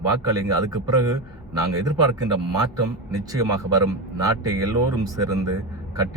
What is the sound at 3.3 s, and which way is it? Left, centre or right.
Speech, centre.